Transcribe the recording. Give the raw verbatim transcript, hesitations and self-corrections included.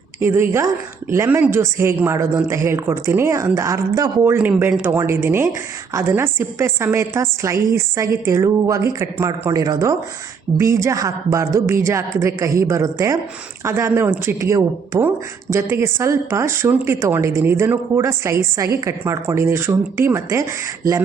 ಇದು ಈಗ lemon juice ಹೇಗೆ ಮಾಡೋದು ಅಂತ ಹೇಳ್ಕೊಡ್ತೀನಿ. ಒಂದು ಅರ್ಧ ಹೋಳು ನಿಂಬೆಹಣ್ಣು ತೊಗೊಂಡಿದ್ದೀನಿ. ಅದನ್ನು ಸಿಪ್ಪೆ ಸಮೇತ ಸ್ಲೈಸಾಗಿ ತೆಳುವಾಗಿ ಕಟ್ ಮಾಡ್ಕೊಂಡಿರೋದು. ಬೀಜ ಹಾಕಬಾರ್ದು, ಬೀಜ ಹಾಕಿದ್ರೆ ಕಹಿ ಬರುತ್ತೆ. ಅದಾದಮೇಲೆ ಒಂದು ಚಿಟಿಕೆ ಉಪ್ಪು, ಜೊತೆಗೆ ಸ್ವಲ್ಪ ಶುಂಠಿ ತೊಗೊಂಡಿದ್ದೀನಿ. ಇದನ್ನು ಕೂಡ ಸ್ಲೈಸಾಗಿ ಕಟ್ ಮಾಡ್ಕೊಂಡಿದ್ದೀನಿ. ಶುಂಠಿ ಮತ್ತು ಲೆಮನ್.